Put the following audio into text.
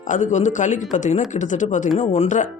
அதுக்கு வந்து களிக்கு பார்த்திங்கன்னா கிட்டத்தட்ட பார்த்திங்கன்னா 1.5.